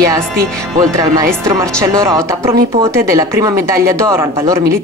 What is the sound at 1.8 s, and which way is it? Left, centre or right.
Speech, centre.